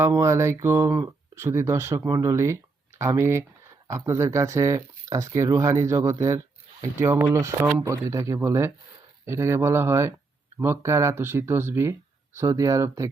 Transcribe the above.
আসসালামু আলাইকুম সুধী দর্শক মণ্ডলী, আমি আপনাদের কাছে আজকে রুহানি জগতের একটি অমূল্য সম্পদ, এটাকে বলা হয় মক্কার আতশি তসবি, সৌদি আরব থেকে।